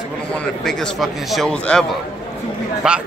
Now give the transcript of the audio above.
One of the biggest fucking shows ever.